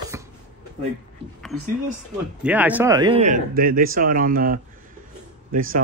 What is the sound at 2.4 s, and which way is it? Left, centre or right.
A man's voice, centre.